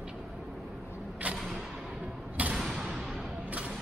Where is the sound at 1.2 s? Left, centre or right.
Right.